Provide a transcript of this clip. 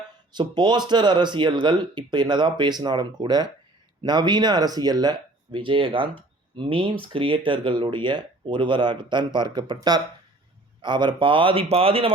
So poster அரசியல்கள் இப்போ என்னதான் பேசினாலும் கூட நவீன அரசியலில் விஜயகாந்த் மீம்ஸ் கிரியேட்டர்களுடைய ஒருவராகத்தான் பார்க்கப்பட்டார். அவர் பாதி பாதி நம்ம.